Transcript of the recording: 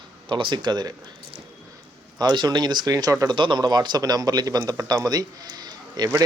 തുളസിക്കതിര്. ആവശ്യമുണ്ടെങ്കിൽ ഇത് സ്ക്രീൻഷോട്ട് എടുത്തോ, നമ്മുടെ വാട്സപ്പ് നമ്പറിലേക്ക് ബന്ധപ്പെട്ടാൽ മതി. എവിടെ.